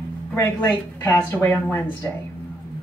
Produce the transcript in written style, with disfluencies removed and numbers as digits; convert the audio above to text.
Greg Lake passed away on Wednesday.